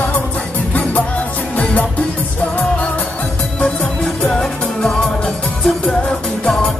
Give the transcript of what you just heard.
ใจผิดขึ้นมาฉันไม่รับผิดชอบ มาทำให้เธอตลอดจะเผลอไปก่อน